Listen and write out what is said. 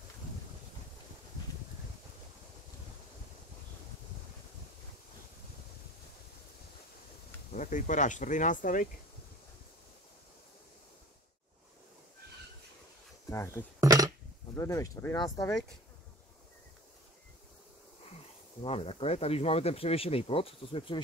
No, tak vypadá čtvrtý nástavek. Tak, teď zvedneme čtvrtý nástavek. To máme takhle, tady už máme ten převěšený plot, co jsme převěšili.